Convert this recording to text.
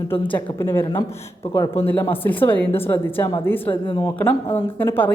എന്നിട്ടൊന്ന് ചെക്കപ്പിന് വരണം, ഇപ്പോൾ കുഴപ്പമൊന്നുമില്ല, മസിൽസ് വലിയുണ്ട്, ശ്രദ്ധിച്ചാൽ മതി, നോക്കണം, അങ്ങനെ പറയും.